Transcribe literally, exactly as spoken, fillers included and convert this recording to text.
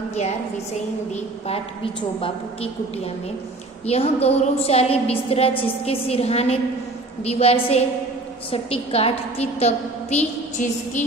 અગિયાર, વિષય હિન્દી, પાઠ બીજો, बापू की कुटिया में। यह गौरवशाली बिस्तरा जिसके सिरहाने दीवार से सटी काठ की तख्ती जिसकी।